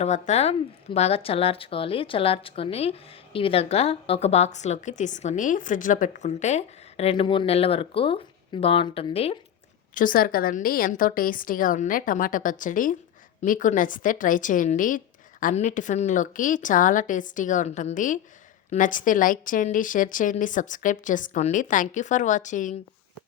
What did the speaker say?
తర్వాత బాగా చల్లార్చుకోవాలి. చల్లార్చుకొని ఈ విధంగా ఒక బాక్స్లోకి తీసుకొని ఫ్రిడ్జ్లో పెట్టుకుంటే 2-3 నెలల వరకు బాగుంటుంది. చూసారు కదండి, ఎంతో టేస్టీగా ఉన్నాయి టమాటా పచ్చడి. మీకు నచ్చితే ట్రై చేయండి. అన్ని టిఫిన్లోకి చాలా టేస్టీగా ఉంటుంది. నచ్చితే లైక్ చేయండి, షేర్ చేయండి, సబ్స్క్రైబ్ చేసుకోండి. Thank you for watching.